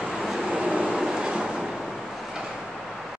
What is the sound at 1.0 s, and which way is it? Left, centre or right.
Train, centre.